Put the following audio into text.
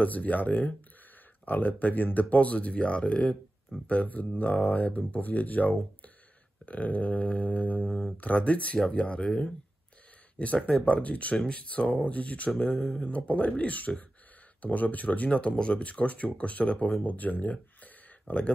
Wiary, ale pewien depozyt wiary, pewna, jakbym powiedział, tradycja wiary jest jak najbardziej czymś, co dziedziczymy, no, po najbliższych. To może być rodzina, to może być Kościół, o Kościele powiem oddzielnie, ale